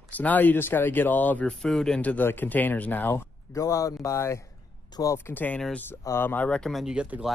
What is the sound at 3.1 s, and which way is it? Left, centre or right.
Speech, left.